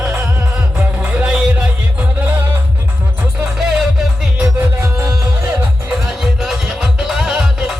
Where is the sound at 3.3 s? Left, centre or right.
Centre.